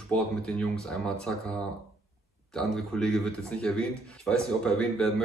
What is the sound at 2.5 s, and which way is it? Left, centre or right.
Speech, centre.